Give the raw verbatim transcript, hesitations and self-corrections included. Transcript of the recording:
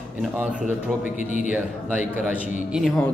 And also the tropical area like Karachi. Anyhow.